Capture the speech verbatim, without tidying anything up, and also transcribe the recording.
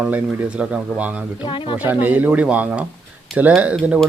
Online മീഡിയസിലൊക്കെ നമുക്ക് വാങ്ങാൻ കിട്ടും. പക്ഷേ ആ നെയിലൂടി വാങ്ങണം. ചില ഇതിന്റെ കൂടെ.